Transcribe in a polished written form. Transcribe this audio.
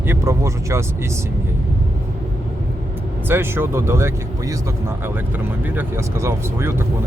І проводжу час із сім'єю. Це щодо далеких поїздок на електромобілях. Я сказав свою таку.